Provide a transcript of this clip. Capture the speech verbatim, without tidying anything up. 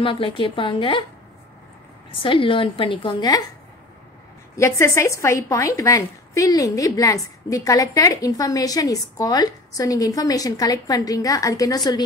மார்க்ல கேட்பாங்க. So learn பண்ணிக்கோங்க. Exercise five point one. Fill in the blanks. The collected information is called. So நீங்கள் information collect பண்ணுறீங்க, அதுக்கு என்ன சொல்வீங்க?